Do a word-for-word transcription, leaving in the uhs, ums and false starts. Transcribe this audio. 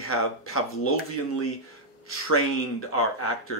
Have Pavlovianly trained our actors.